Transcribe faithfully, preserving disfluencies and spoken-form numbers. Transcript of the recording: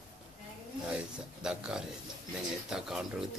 ރައީސް ދައްކާށޭ. ދެން އެތާ ކައުންޓަރު.